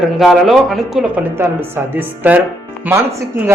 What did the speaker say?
రంగాలలో అనుకూల ఫలితాలను సాధిస్తారు. మానసికంగా